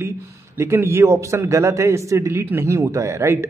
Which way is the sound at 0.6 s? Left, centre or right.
Right.